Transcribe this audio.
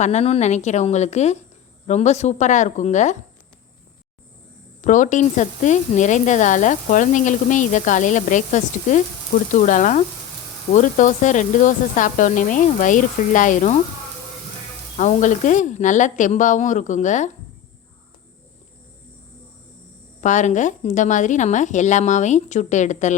பண்ணணும்னு நினைக்கிறவங்களுக்கு ரொம்ப சூப்பராக இருக்குங்க. புரோட்டீன் சத்து நிறைந்ததால் குழந்தைங்களுக்குமே இதை காலையில் பிரேக்ஃபாஸ்ட்டுக்கு கொடுத்து விடலாம். ஒரு தோசை ரெண்டு தோசை சாப்பிட்டோன்னே வயிறு ஃபுல்லாயிரும். அவங்களுக்கு நல்லா தெம்பாகவும் இருக்குங்க. பாருங்கள், இந்த மாதிரி நம்ம எல்லா மாவையும் சுட்டு எடுத்துடலாம்.